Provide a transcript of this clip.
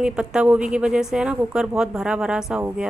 पत्ता गोभी की वजह से है ना कुकर बहुत भरा भरा सा हो गया।